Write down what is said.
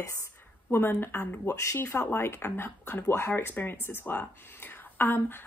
This woman and what she felt like and kind of what her experiences were.